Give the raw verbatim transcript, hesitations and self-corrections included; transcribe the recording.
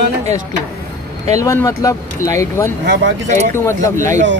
S two L one मतलब light one, हाँ, बाकी एल टू मतलब लाइट।